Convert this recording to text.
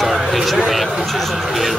Start pitching back, which is good.